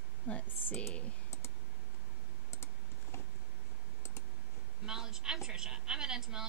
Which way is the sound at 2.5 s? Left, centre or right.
Left.